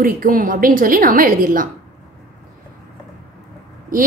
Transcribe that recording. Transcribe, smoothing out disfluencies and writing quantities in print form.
குறிக்கும் அப்படின்னு சொல்லி நாம எழுதிடலாம்.